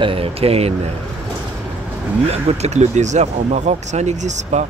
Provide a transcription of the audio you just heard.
كاين، قلت لك le désert au Maroc ça n'existe pas.